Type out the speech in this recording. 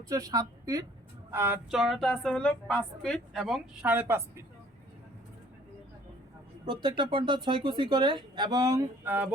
হচ্ছে 7 ফিট, আর চড়াটা আছে হলো 5 ফিট এবং 5.5 ফিট। প্রত্যেকটা পর্দা 6 কুচি করে এবং।